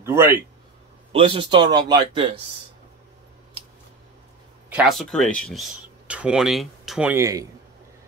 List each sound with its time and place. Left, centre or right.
0.0 s speech: centre
1.1 s speech: right
4.6 s speech: centre